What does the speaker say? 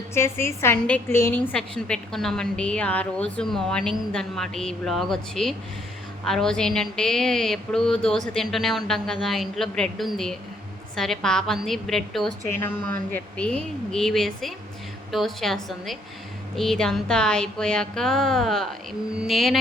వచ్చేసి Sunday cleaning section పెట్టుకున్నామండి. ఆ రోజు మార్నింగ్ అనమాట ఈ వ్లాగ్ వచ్చి. ఆ రోజు ఏంటంటే ఎప్పుడు దోశ తింటూనే ఉంటాం కదా, ఇంట్లో బ్రెడ్ ఉంది. సరే పాప అంది బ్రెడ్ టోస్ట్ చేయనమ్మా అని చెప్పి గీ వేసి టోస్ట్ చేస్తుంది. ఇదంతా అయిపోయాక నేను.